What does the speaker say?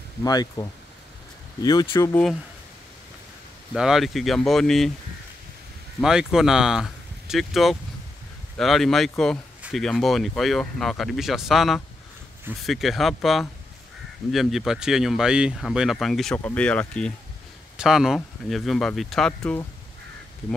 Michael. YouTube Dalali Kigamboni Michael na TikTok Dalali Michael Kigamboni. Kwa hiyo nawakaribisha sana mfike hapa mje mjipatie nyumba hii ambayo inapangishwa kwa bei ya 500,000 yenye vyumba vitatu.